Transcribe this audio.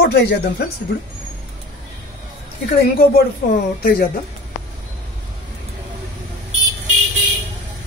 Try చేద్దాం friends. ఇప్పుడు ఇక్కడ ఇంకో బోర్డు ట్రై చేద్దాం.